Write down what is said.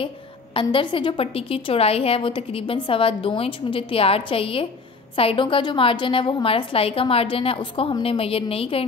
अंदर से जो पट्टी की चौड़ाई है वो तकरीबन 2.25 इंच मुझे तैयार चाहिए। साइडों का जो मार्जिन है वो हमारा सिलाई का मार्जिन है, उसको हमने मेजर नहीं करना।